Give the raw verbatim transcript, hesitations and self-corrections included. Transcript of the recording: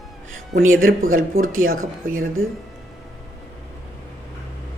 உன் எதிர்ப்புகள் பூர்த்தியாக போகிறது.